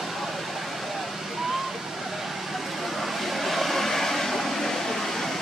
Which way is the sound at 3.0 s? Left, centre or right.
Centre.